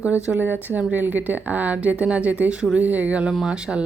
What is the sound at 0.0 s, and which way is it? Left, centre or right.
Speech, centre.